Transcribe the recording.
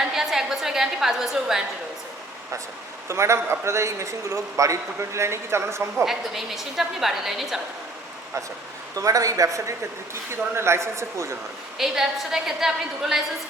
Guarantee আছে, 1 বছরের guarantee, 5 বছরের ওয়ারেন্টি রয়েছে। আচ্ছা, তো ম্যাডাম, আপনাদের এই মেশিনগুলো বাড়ির 220 লাইনে কি চালানো সম্ভব? একদম, এই মেশিনটা আপনি বাড়ির লাইনে চালাতে পারবেন। আচ্ছা, তো ম্যাডাম, এই ব্যবসাটির ক্ষেত্রে কী কী ধরনের লাইসেন্সের প্রয়োজন হয়? এই ব্যবসাটার ক্ষেত্রে আপনি দুটো লাইসেন্স।